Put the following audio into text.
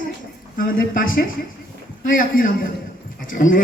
আমাদের পাশে। ভাই, আপনি নাম বলেন। আচ্ছা, আমরা।